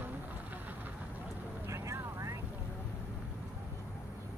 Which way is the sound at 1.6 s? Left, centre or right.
Right.